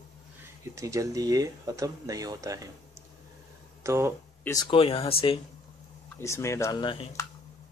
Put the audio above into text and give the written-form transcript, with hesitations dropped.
इतनी जल्दी ये ख़त्म नहीं होता है। तो इसको यहाँ से इसमें डालना है।